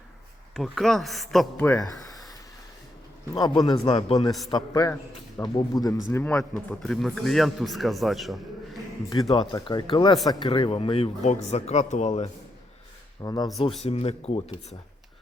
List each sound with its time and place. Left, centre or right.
0.5 s a man's voice: centre
3.3 s a man's voice: centre
9.0 s speech: centre
13.2 s speech: centre